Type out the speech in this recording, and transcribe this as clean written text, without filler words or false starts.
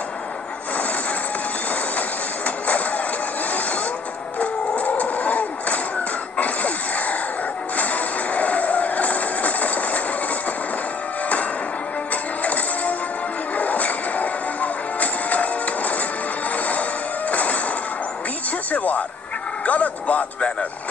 पीछे से वार, गलत बात बैनर।